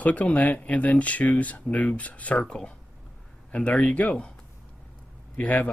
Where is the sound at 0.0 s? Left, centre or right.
Left.